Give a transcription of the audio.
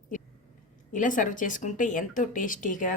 ఇలా సర్వ్ చేసుకుంటే ఎంతో టేస్టీగా.